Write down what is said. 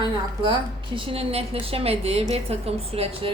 Kaynaklı kişinin netleşemediği bir takım süreçleri.